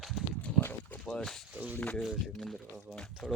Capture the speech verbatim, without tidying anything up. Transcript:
અમારો કપાસ તવડી રહ્યો છે મિત્રો. થોડો.